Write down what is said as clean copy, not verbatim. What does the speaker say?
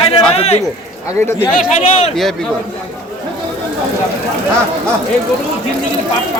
আচ্ছা, দিব। আগে এটা দেখি, ভিআইপি গরু। এই গরু জিন্দিগির পাপ।